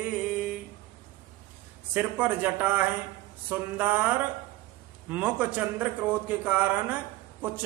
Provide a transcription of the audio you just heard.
सिर पर जटा है, सुंदर मुख चंद्र क्रोध के कारण कुछ।